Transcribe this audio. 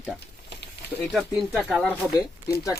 তো এটা তিনটা কালার হবে, তিনটা।